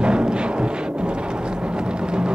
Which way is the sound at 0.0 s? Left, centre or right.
Right.